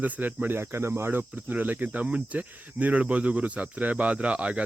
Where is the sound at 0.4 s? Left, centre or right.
Right.